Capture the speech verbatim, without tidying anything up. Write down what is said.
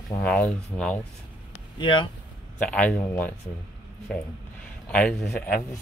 From out of his mouth. Yeah. That I don't want to say. I just every.